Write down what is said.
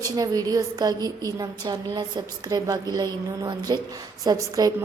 ಹೆಚ್ಚಿನ ವೀಡಿಯೋಸ್ಗಾಗಿ ಈ ನಮ್ಮ ಚಾನಲ್ನ ಸಬ್ಸ್ಕ್ರೈಬ್ ಆಗಿಲ್ಲ ಇನ್ನೂ ಅಂದರೆ ಸಬ್ಸ್ಕ್ರೈಬ್.